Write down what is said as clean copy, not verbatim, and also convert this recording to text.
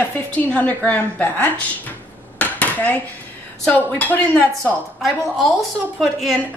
A 1,500 gram batch, okay? So we put in that salt. I will also put in